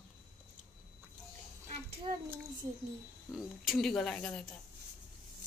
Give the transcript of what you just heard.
ଆଥର ନେଇସିନି। ଛିଣ୍ଡି ଗଲା ଏକା।